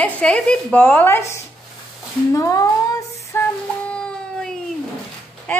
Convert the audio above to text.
Cheio de bolas. Nossa, mãe! É